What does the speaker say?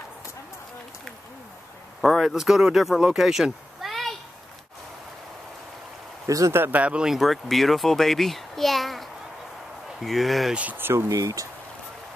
I'm not really seeing any mushrooms. All right, let's go to a different location. Wait! Isn't that babbling brook beautiful, baby? Yeah. Yes, it's so neat.